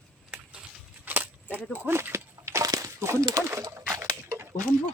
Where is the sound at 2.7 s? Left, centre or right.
Right.